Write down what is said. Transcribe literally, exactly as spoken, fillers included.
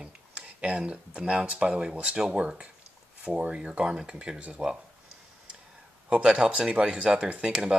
And the mounts, by the way, will still work for your Garmin computers as well. Hope that helps anybody who's out there thinking about.